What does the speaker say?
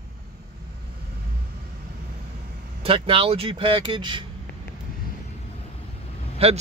Technology package. Head